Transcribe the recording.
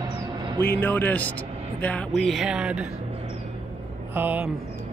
We noticed that we had